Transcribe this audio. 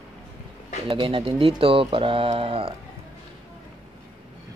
Ilagay natin dito para.